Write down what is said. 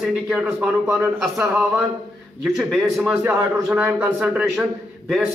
Indicators Panun Panun असर हावान। यह base मज hydrogen ion concentration base.